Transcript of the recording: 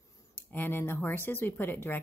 And in the horses, we put it directly.